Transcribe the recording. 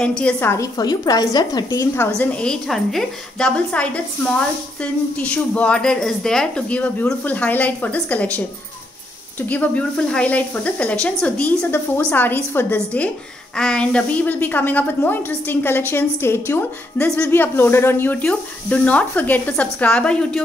NTS saree for you, priced at 13,800. Double-sided small thin tissue border is there to give a beautiful highlight for this collection. To give a beautiful highlight for the collection. So these are the four sarees for this day, and we will be coming up with more interesting collections. Stay tuned. This will be uploaded on YouTube. Do not forget to subscribe our YouTube.